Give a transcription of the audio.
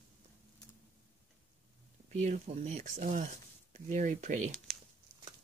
Beautiful mix. Oh, very pretty.